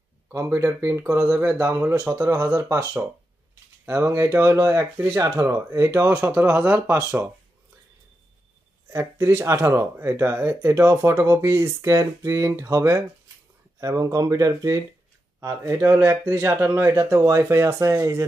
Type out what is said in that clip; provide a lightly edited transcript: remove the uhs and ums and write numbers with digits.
Computer print করা যাবে। দাম হলো 17,500। এবং এটা হলো 3118, এটাও 17,500, 3118। এটাও photocopy, scan, print হবে এবং কম্পিউটার প্রিন্ট। আর এটা হলো 3158, এটাতে ওয়াইফাই আছে, এই যে।